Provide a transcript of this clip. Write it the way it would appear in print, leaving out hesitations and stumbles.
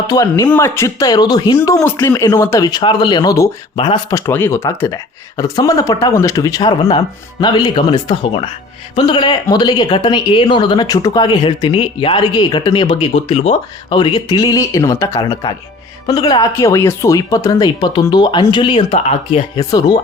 ಅಥವಾ ನಿಮ್ಮ ಚಿತ್ತ ಇರೋದು ಹಿಂದೂ ಮುಸ್ಲಿಂ ಎನ್ನುವಂಥ ವಿಚಾರದಲ್ಲಿ ಅನ್ನೋದು ಬಹಳ ಸ್ಪಷ್ಟವಾಗಿ ಗೊತ್ತಾಗ್ತಿದೆ. ಅದಕ್ಕೆ ಸಂಬಂಧಪಟ್ಟ ಒಂದಷ್ಟು ವಿಚಾರವನ್ನ ನಾವಿಲ್ಲಿ ಗಮನಿಸ್ತಾ ಹೋಗೋಣ. ಬಂಧುಗಳೇ, ಮೊದಲಿಗೆ ಘಟನೆ ಏನು ಅನ್ನೋದನ್ನು ಚುಟುಕಾಗಿ ಹೇಳ್ತೀನಿ. ಯಾರಿಗೆ ಈ ಘಟನೆಯ ಬಗ್ಗೆ ಗೊತ್ತಿಲ್ವೋ ಅವರಿಗೆ ತಿಳಿಲಿ ಎನ್ನುವಂಥ ಕಾರಣಕ್ಕಾಗಿ. ಬಂಧುಗಳೇ, ಆಕೆಯ ವಯಸ್ಸು 20ರಿಂದ 21. ಅಂಜಲಿ ಅಂತ ಆಕೆಯ ಹೆಸರು.